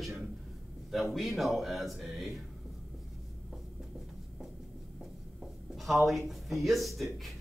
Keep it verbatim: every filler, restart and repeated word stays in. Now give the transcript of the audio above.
That we know as a polytheistic.